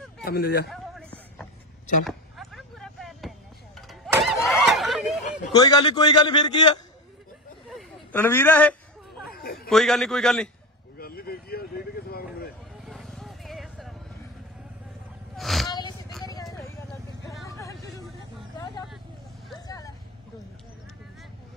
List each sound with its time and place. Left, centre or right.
0.2 s speech: left
2.0 s a sound: centre
4.1 s snicker: centre
5.5 s a man's voice: centre
7.7 s a sound: centre
9.2 s a sound: left
9.7 s a man's voice: centre
11.0 s vehicle: left
12.8 s vehicle: centre
15.3 s a sound: centre
17.5 s vehicle: centre
19.6 s vehicle: centre